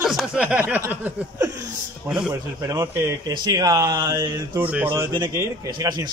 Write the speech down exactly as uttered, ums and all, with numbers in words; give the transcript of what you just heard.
Bueno, pues esperemos que, que siga el Tour por donde Sí, sí, sí. tiene que ir, que siga sin.